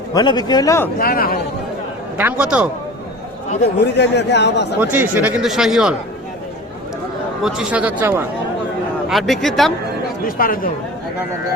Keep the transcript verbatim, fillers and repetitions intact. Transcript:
হলো, বিক্রি হলো? দাম কত? পঁচিশ। এটা কিন্তু শাহিওয়াল, পঁচিশ হাজার চাওয়া। আর বিক্রির দাম? বিশ পারে।